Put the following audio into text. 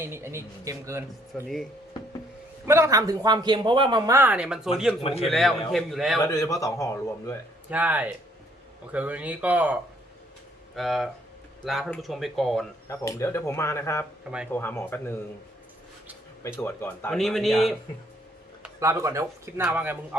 อันนี้เค็มเกิน ส่วนนี้ ไม่ต้องถามถึงความเค็มเพราะว่ามาม่าเนี่ยมันโซเดียมสูงอยู่แล้วมันเค็มอยู่แล้ว แล้วโดยเฉพาะสองห่อรวมด้วย ใช่ โอเควันนี้ก็ ลาท่านผู้ชมไปก่อน ครับผมเดี๋ยวผมมานะครับ ทำไม โทรหาหมอแป๊บนึง ไปตรวจก่อนตาย วันนี้ ลาไปก่อนเดี๋ยวคลิปหน้าว่าไงมึงเอา